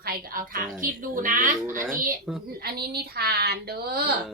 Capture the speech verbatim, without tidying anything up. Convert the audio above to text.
ใครก็เอาทา ใช่ คิดดูนะ อันนี้ไม่รู้นะ อันนี้อันนี้นิทานเด้อ เออ